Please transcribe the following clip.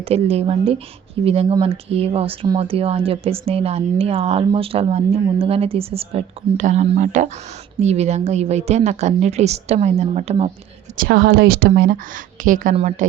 అయితే లేవండి. ఈ విధంగా మనకి ఏవి అవసరం అవుతాయో అని చెప్పేసి నేను అన్నీ ఆల్మోస్ట్ ఆల్ అన్నీ ముందుగానే తీసేసి పెట్టుకుంటాను అనమాట. ఈ విధంగా ఇవైతే నాకు అన్నిట్లో ఇష్టమైందనమాట. మా పిల్లలకి చాలా ఇష్టమైన కేక్ అనమాట.